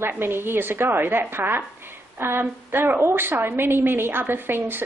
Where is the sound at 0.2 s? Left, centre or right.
Right.